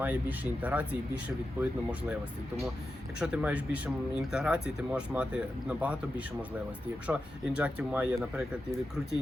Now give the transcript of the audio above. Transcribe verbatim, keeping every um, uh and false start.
Має більше інтеграції, більше відповідно можливостей. Тому, якщо ти маєш більше інтеграції, ти можеш мати набагато більше можливостей. Якщо Injective має, наприклад, і круті.